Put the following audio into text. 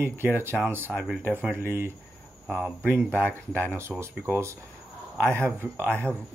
Get a chance, I will definitely bring back dinosaurs, because I have.